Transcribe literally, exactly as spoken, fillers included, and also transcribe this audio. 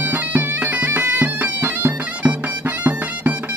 (no speech)